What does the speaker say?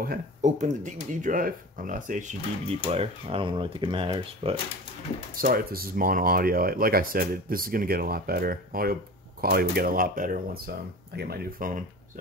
Go ahead, open the DVD drive. I'm not saying HD DVD player. I don't really think it matters, but sorry if this is mono audio. Like I said, this is going to get a lot better. Audio quality will get a lot better once I get my new phone.